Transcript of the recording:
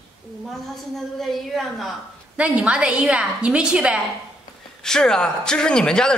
我妈她现在都在医院呢。那你妈在医院，你没去呗？是啊，这是你们家的。